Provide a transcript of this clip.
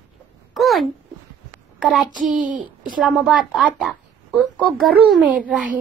कौन कराची, इस्लामाबाद आता, उनको घरों में रहे।